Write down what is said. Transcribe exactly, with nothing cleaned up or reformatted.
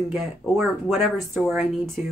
Get or whatever store I need to.